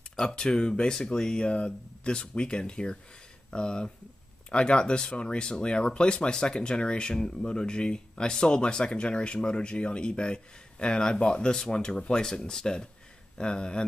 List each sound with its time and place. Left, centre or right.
0.1 s speech: centre